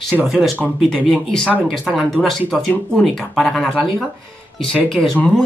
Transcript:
Situaciones compite bien y saben que están ante una situación única para ganar la liga. Y sé que es muy